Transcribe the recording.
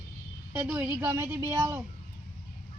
તે દોરી ગમે તે બે આલો.